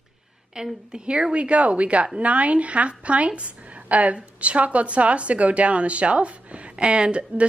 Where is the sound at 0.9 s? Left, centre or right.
Right.